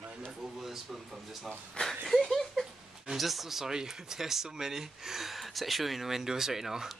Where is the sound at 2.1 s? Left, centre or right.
Centre.